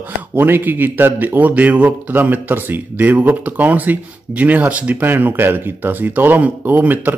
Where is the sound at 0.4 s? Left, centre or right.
Right.